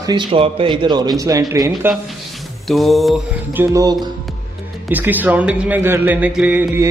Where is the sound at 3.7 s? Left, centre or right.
Centre.